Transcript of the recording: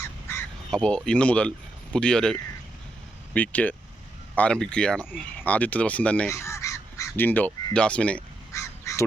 അപ്പോൾ ഇന്നു മുതൽ പുതിയൊരു വീക്ക് ആരംഭിക്കുകയാണ്. ആദ്യത്തെ ദിവസം തന്നെ ജിൻഡോ ജാസ്മിനെ.